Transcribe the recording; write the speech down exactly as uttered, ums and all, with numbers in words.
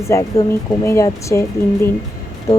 একদমই কমে যাচ্ছে দিন দিন। তো।